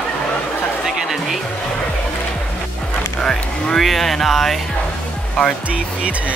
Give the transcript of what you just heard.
Time to dig in and eat. Alright, Maria and I are defeated.